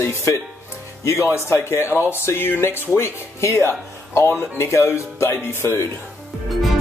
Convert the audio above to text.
See fit. You guys take care, and I'll see you next week here on Nico's Baby Food.